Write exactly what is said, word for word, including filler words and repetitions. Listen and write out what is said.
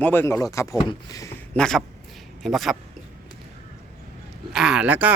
มาเบิ่งเอารถครับผม นะครับ เห็นปะครับ อ่าแล้วก็